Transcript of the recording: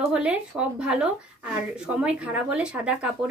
হলে সব ভালো, আর সময় খারাপ হলে সাদা কাপড়।